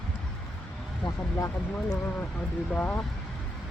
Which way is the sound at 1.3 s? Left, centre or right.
Left.